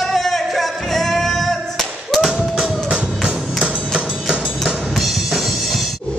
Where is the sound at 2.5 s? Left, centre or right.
Centre.